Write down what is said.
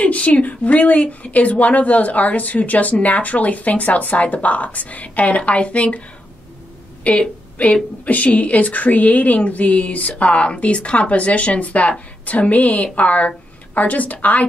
She really is one of those artists who just naturally thinks outside the box. And I think she is creating these compositions that to me are just eye.